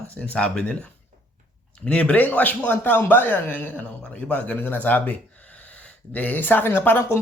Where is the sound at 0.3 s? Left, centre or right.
Left.